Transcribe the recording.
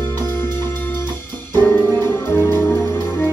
(no speech)